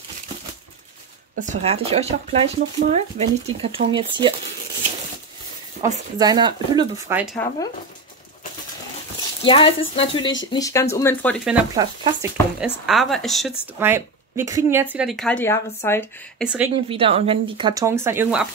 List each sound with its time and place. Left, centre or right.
1.4 s speech: right
6.1 s speech: centre
7.3 s speech: centre
9.4 s speech: left
11.7 s speech: centre
12.5 s speech: centre
16.4 s speech: centre
16.7 s speech: right; by 18.5 s centre